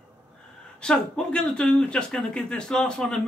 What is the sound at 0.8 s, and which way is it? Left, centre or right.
Speech, centre.